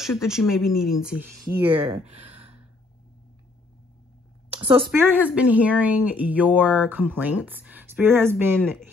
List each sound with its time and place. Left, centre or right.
0.0 s speech: centre
1.7 s speech: centre
2.1 s gasp: centre
4.6 s a woman's voice: centre
5.0 s speech: centre